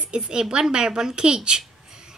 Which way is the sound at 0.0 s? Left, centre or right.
Right.